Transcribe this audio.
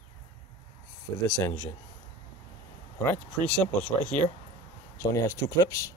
For this engine. All right, it's pretty simple. It's right here. It only has two clips.